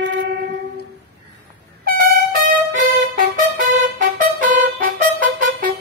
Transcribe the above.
(no speech)